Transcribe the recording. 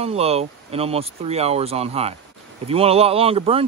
on low and almost 3 hours on high. If you want a lot longer burn